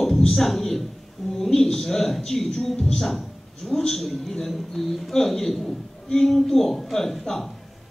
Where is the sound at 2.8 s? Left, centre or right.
Centre.